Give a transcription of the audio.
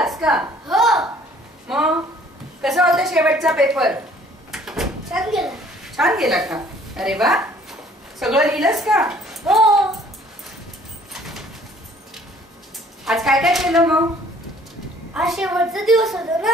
का? हो. मग कसा होता शेवटचा पेपर? छान गेला. छान गेला का? अरे वा, सगळं लिहिलंस का? हो. आज काय काय केलं मग? आज शेवटचा दिवस होता ना.